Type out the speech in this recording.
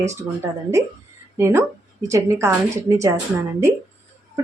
టేస్ట్గా ఉంటుందండి. నేను ఈ చట్నీ కారం చట్నీ చేస్తున్నానండి. ఇప్పుడు.